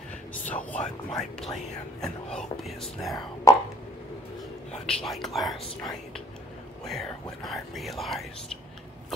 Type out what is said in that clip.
So what my plan and hope is now, much like last night, where when I realized.